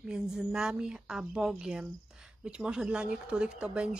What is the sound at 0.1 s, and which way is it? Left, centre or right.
Speech, centre.